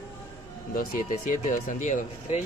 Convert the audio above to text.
277, 2 sandía, 2 estrellas.